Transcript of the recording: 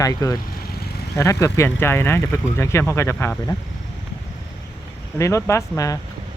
กลเกิน แต่ถ้าเกิดเปลี่ยนใจนะจะไปขุนช้างเคี่ยนพ่อก็จะพาไปนะ เรียนรถบัสมา